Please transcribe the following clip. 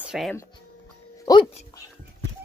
Fam. Oj!